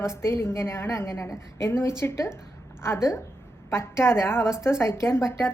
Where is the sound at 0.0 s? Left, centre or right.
Left.